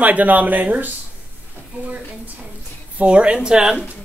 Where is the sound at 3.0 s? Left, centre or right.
Right.